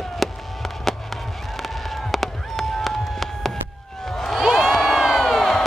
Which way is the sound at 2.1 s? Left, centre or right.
Centre.